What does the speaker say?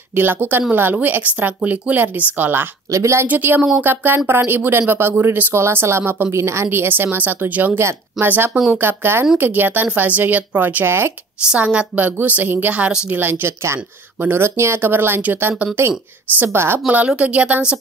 Dilakukan melalui ekstrakurikuler di sekolah. Lebih lanjut, ia mengungkapkan peran ibu dan bapak guru di sekolah selama pembinaan di SMA 1 Jonggat. Mazhab mengungkapkan kegiatan Fazio Youth Project sangat bagus sehingga harus dilanjutkan. Menurutnya keberlanjutan penting, sebab melalui kegiatan